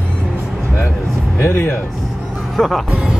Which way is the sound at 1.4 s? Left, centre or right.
Left.